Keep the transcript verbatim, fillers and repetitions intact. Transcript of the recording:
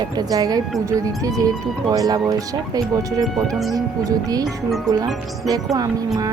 একটা জায়গায় পুজো দিতে, যেহেতু পয়লা বৈশাখ, তাই বছরের প্রথম দিন পুজো দিয়েই শুরু করলাম। দেখো আমি মা।